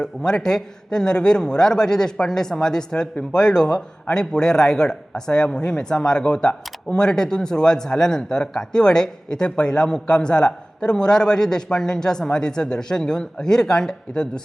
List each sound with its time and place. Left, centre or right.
0.0 s a man's voice: centre